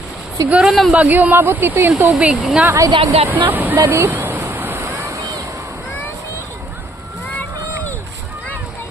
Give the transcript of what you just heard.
Siguro ng bagyo umabot dito yung tubig na ay dagat na, Daddy.